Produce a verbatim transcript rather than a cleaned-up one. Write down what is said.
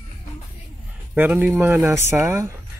Meron din mga nasa